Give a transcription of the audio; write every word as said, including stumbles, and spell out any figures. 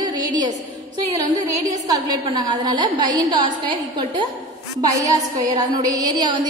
Radius. So இதில் வந்து radius calculate பண்ணாங்க. அதனால pi into r square equal to pi r square. அதனுடைய ஏரியா வந்து.